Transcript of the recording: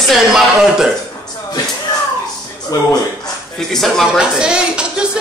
Cent my birthday. Wait, wait, wait. 50 Cent my birthday. I just